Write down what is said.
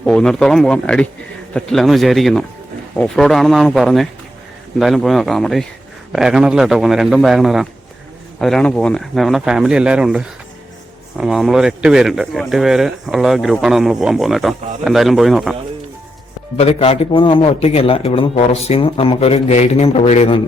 പോകുന്നിടത്തോളം പോകാം, അടി പറ്റില്ല എന്ന് വിചാരിക്കുന്നു. ഓഫ് റോഡാണെന്നാണ് പറഞ്ഞത്. എന്തായാലും പോയി നോക്കാം. നമ്മുടെ ഈ വാഗണറിലാട്ടോ പോകുന്നത്, രണ്ടും വാഗണറാണ്, അതിലാണ് പോകുന്നത്. നമ്മുടെ ഫാമിലി എല്ലാവരും ഉണ്ട്. നമ്മളൊരു 8 പേരുണ്ട്. 8 പേര് ഉള്ള ഗ്രൂപ്പാണ് നമ്മൾ പോകാൻ പോകുന്നത് കേട്ടോ. എന്തായാലും പോയി നോക്കാം. അപ്പോൾ അത് കാട്ടിൽ പോകുന്നത് നമ്മൾ ഒറ്റയ്ക്കല്ല, ഇവിടുന്ന് ഫോറസ്റ്റിൽ നിന്ന് നമുക്കൊരു ഗൈഡിനെയും പ്രൊവൈഡ് ചെയ്യുന്നുണ്ട്.